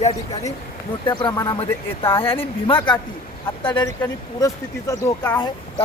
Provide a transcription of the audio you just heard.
या ठिकाणी मोठ्या प्रमाणामध्ये येत आहे आणि भीमाकाठी आत्ता त्या ठिकाणी पूरस्थितीचा धोका आहे.